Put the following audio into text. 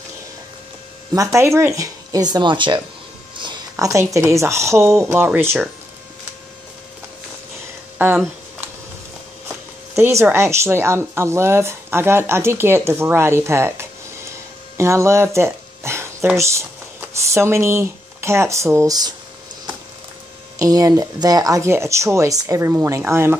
My favorite is the Matcha. I think that it is a whole lot richer. These are actually, I did get the variety pack. And I love that there's so many capsules and that I get a choice every morning. I am a